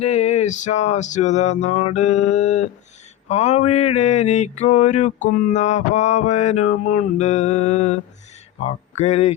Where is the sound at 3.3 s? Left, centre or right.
Left.